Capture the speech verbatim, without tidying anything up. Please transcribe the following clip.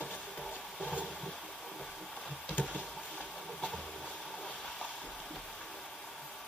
(no speech)